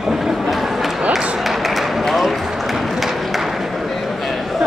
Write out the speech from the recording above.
What?